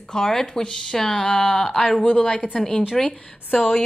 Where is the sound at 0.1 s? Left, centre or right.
Centre.